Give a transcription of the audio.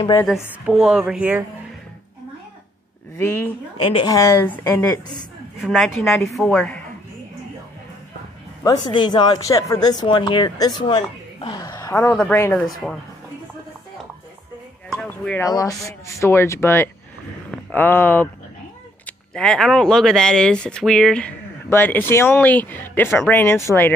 But the spool over here, V, and it's from 1994. Most of these are, except for this one here. This one, I don't know the brand of this one. That was weird. I lost storage, but I don't know what logo that is. It's weird, but it's the only different brand insulator.